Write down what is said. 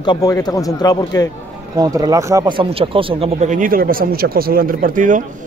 Un campo que hay que estar concentrado porque cuando te relajas pasan muchas cosas, un campo pequeñito que pasan muchas cosas durante el partido.